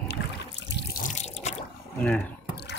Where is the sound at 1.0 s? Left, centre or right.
Left.